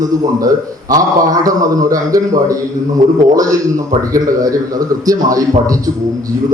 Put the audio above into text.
കൊണ്ട് ആ പാഠം അതിനൊരു അംഗൻവാടിയിൽ നിന്നും ഒരു കോളേജിൽ നിന്നും പഠിക്കേണ്ട കാര്യമില്ല. അത് കൃത്യമായി പഠിച്ചു പോകും. ജീവിതം.